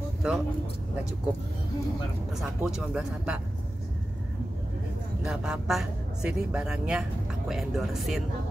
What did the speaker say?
Tuh nggak cukup. Terus aku cuma bilang apa, nggak apa-apa, sini barangnya aku endorsein.